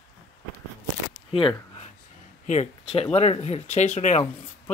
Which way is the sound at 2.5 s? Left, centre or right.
Left.